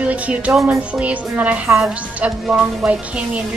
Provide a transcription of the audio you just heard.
Really cute dolman sleeves, and then I have just a long white cami.